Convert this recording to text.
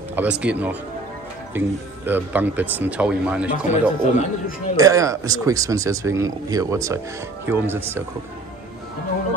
Aber es geht noch. Wegen Bankbetzen, Taui meine ich. Guck mal da oben. Ja, ist Quick Swins, deswegen hier Uhrzeit. Hier oben sitzt der, guck.